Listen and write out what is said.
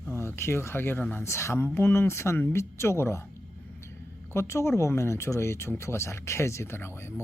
기억하기로는 한 3분응선 밑쪽으로, 그쪽으로 보면은 주로 이 중투가 잘 캐지더라고요.